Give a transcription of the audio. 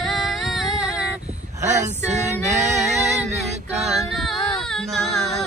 हसनैन का नाना।